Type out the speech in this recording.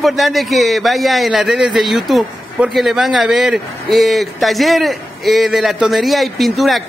Importante que vaya en las redes de YouTube porque le van a ver taller de latonería y pintura.